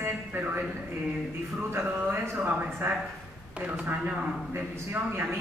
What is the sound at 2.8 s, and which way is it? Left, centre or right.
A man's voice, right.